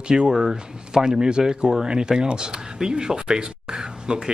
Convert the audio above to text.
You or find your music or anything else? The usual Facebook location.